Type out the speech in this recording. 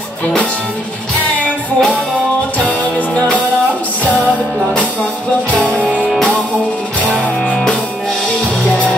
What you aim for, though time is not our side. The clock struck will die. Now hold me tight, don't let it go.